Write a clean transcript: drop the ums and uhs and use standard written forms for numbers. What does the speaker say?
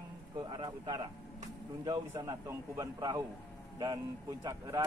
Ke arah utara. Nun jauh di sana Tangkuban Perahu dan Puncak Erat.